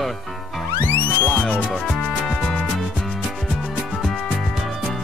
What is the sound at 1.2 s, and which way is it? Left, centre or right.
Music, left.